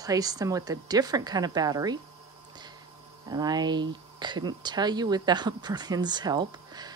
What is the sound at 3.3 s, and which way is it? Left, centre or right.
Speech, centre.